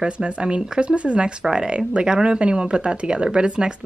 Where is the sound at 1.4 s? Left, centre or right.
Centre.